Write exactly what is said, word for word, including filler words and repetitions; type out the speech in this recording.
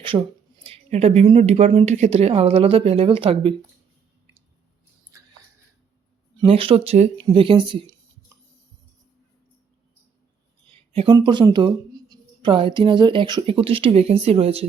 একশো। এটা বিভিন্ন ডিপার্টমেন্টের ক্ষেত্রে আলাদা আলাদা পে লেভেল থাকবে। নেক্সট হচ্ছে ভ্যাকেন্সি। এখন পর্যন্ত প্রায় তিন হাজার একশো একত্রিশটি ভ্যাকেন্সি রয়েছে।